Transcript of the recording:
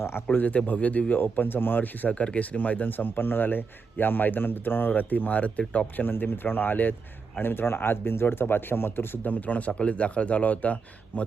अकलूज येथे भव्य दिव्य ओपनचं महर्षी सहकार केसरी मैदान संपन्न झाले. या मैदानात मित्रांनो रती महारथी टॉपचे नंदी मित्रांनो आले आहेत. आणि मित्रांनो, आज बिंजोडचा बादशाह मथुरसुद्धा मित्रांनो सकाळीच दाखल झाला होता.